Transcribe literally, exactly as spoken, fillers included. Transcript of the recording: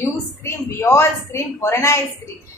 You scream, we all scream for an ice cream.